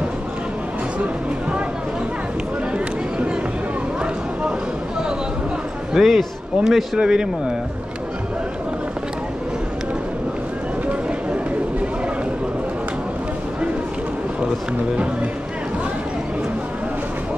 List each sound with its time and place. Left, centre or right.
5.9 s a man's voice: centre
7.0 s speech: centre